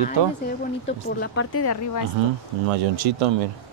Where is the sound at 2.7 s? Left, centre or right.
Right.